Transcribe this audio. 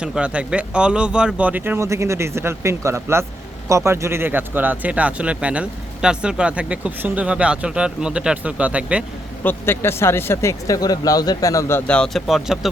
করা থাকবে। All over বডিটার মধ্যে কিন্তু ডিজিটাল প্রিন্ট করা, প্লাস কপার জড়ি দিয়ে কাজ করা আছে। এটা আঁচলের প্যানেল, টার্সেল করা থাকবে, খুব সুন্দরভাবে আঁচলটার মধ্যে টার্সেল করা থাকবে। প্রত্যেকটা শাড়ির সাথে এক্সট্রা করে ব্লাউজের প্যানেল দেওয়া হচ্ছে, পর্যাপ্ত।